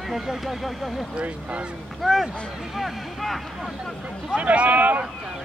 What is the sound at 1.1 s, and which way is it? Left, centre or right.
Speech, right.